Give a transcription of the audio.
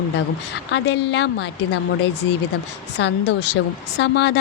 ഉണ്ടാകും. അതെല്ലാം മാറ്റി നമ്മുടെ ജീവിതം സന്തോഷവും സമാധാനവും.